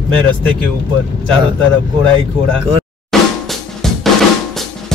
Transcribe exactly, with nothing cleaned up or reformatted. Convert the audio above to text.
मैं रास्ते के ऊपर चारों तरफ कोहरा ही कोहरा।